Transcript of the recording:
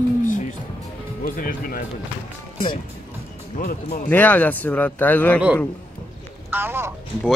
Sve isto. Gvozdeni još bio najbolji. Ne. Morate malo. Ne javlja se, brate, ajde zove nekog drugog. Alo?